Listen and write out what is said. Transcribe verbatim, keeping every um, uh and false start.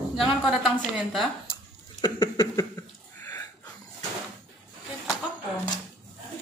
Jangan kau datang sini, entah. Apa?